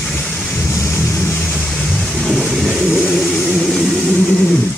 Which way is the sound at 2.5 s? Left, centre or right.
Centre.